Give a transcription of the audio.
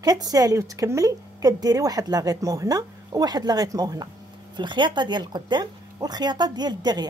كتسالي وتكملي كديري واحد l'arrêtement هنا وواحد l'arrêtement هنا في الخياطة ديال القدام والخياطه ديال ال derrière.